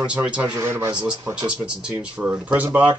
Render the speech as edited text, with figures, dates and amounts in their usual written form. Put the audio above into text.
How many times you randomize the list of participants and teams for the prison box.